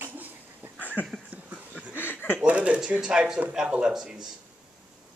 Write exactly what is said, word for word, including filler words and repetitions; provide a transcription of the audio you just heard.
What are the two types of epilepsies?